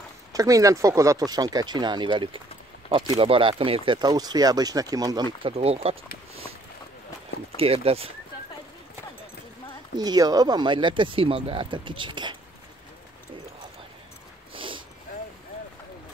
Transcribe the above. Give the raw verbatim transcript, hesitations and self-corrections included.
Csak mindent fokozatosan kell csinálni velük. Attila barátom érkezett Ausztriába, és neki mondom itt a dolgokat. Mit kérdez? Jó van, majd leteszi magát a kicsike. Jó van.